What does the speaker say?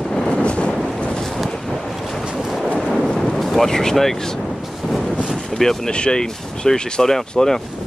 Watch for snakes. They'll be up in the shade. Seriously, slow down, slow down.